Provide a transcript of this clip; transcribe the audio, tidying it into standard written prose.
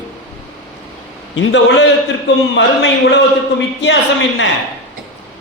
இந்த உலகத்திற்கும் மறுமை உலகத்திற்கும் வித்தியாசம் என்ன?